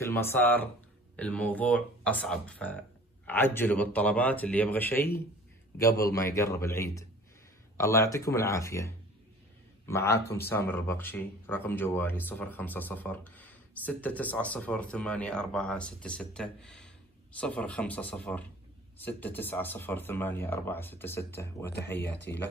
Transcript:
كل ما صار الموضوع أصعب، فعجلوا بالطلبات اللي يبغى شيء قبل ما يقرب العيد. الله يعطيكم العافية. معاكم سامر البقشي، رقم جوالي 050 690 8466، 050 690 8466، وتحياتي لكم.